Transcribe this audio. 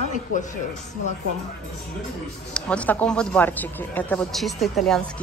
И кофе с молоком. Вот в таком вот барчике. Это вот чисто итальянский.